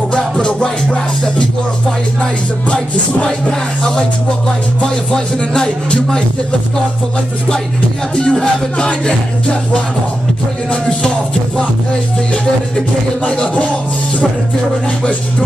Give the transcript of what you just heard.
Rapper to write raps that people are firing knives and pipes and spike bats. I light you up like fireflies in the night. You might get left scarred for life and spite. Be happy you haven't died yet. Death rhymer, preying on you soft hip hop heads, they are dead and decaying like a corpse, spreading fear and anguish.